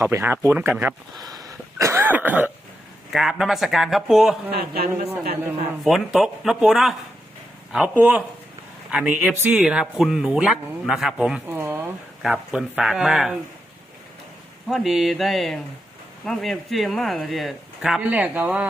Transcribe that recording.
เข้าไปหาปูน้ำกันครับ กราบนมัสการครับปู ค่ะกราบนมัสการเจ้าค่ะ ฝนตกนะปูเนาะเอาปู อันนี้ FC นะครับ คุณหนูรักนะครับผม อ๋อ ครับเพิ่นฝากมา พอดีได้น้ำ FC มากเลย ครับ ที่แรกก็ว่า